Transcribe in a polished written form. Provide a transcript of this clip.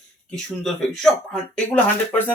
কি সুন্দর ফেব্রিক সব এগুলো 100%।